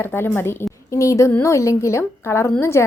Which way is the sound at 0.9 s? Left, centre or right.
Left.